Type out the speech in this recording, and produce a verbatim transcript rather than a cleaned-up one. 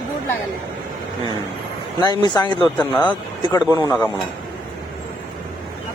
गोड लागायला. हम्म. नाही, मी सांगितलं होतं त्यांना तिखट बनवू नका म्हणून.